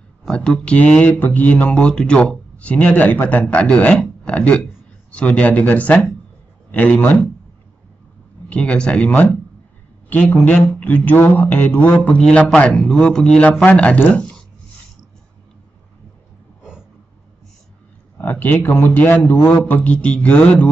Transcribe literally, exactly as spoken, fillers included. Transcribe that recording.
Lepas tu K pergi nombor tujuh. Sini ada lipatan? Tak ada eh. Tak ada. So dia ada garisan elemen. Okey, garisan elemen. Okey, kemudian tujuh eh dua pergi lapan. dua pergi lapan ada. Okey, kemudian dua pergi tiga, dua.